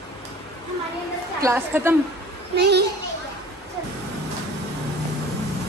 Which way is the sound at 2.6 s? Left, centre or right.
Right.